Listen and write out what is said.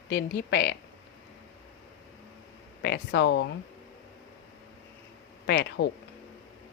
เด่นที่8 82 86